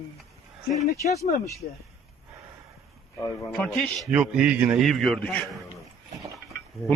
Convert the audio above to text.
Birini kesmemişler. Tontiş. Yok, iyi yine iyi gördük.